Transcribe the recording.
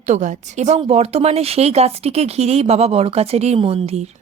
গাছ এবং বর্তমানে সেই গাছটিকে ঘিরেই বাবা বড় কাচারির মন্দির।